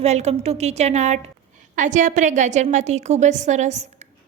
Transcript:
Welcome to Kitchen Art. આજે આપણે ગાજરમાંથી ખૂબ જ સરસ